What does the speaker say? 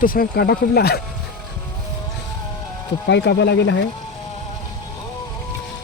तसा काटा खुपला तो पाय कापा लागेल आहे.